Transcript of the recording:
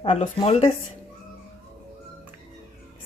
A los moldes.